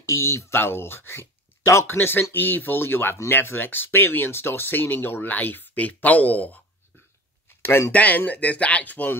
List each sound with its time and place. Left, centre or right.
0.0 s speech: left
1.9 s speech: left
7.9 s speech: left